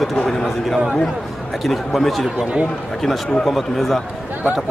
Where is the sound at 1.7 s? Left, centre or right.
Centre.